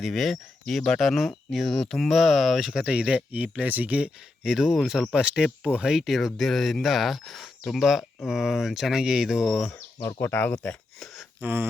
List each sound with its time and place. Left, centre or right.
0.0 s speech: centre
2.9 s speech: centre
3.3 s speech: right
4.4 s speech: centre
10.2 s speech: left
10.5 s speech: left
11.3 s speech: right